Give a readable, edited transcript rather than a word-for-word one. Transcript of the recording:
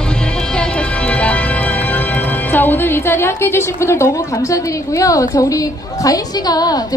함께 하셨습니다. 자, 오늘 이 자리에 함께 해주신 분들 너무 감사드리고요. 자, 우리 가인 씨가 이제